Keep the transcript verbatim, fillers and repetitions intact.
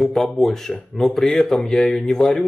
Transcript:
побольше. Но при этом я ее не варю.